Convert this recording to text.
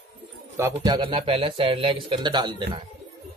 तो आपको क्या करना है, पहले सेरेलैक इसके अंदर डाल देना है।